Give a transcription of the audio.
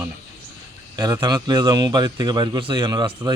এরা থানাত লিয়ে যাবো, বাড়ির থেকে বাইর করছে, এখানে রাস্তা।